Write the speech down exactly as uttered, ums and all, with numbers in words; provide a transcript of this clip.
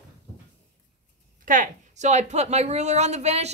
Okay, so I put my ruler on the vanishing.